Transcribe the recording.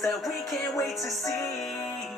That we can't wait to see.